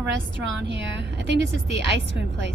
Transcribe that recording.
Restaurant here. I think this is the ice cream place.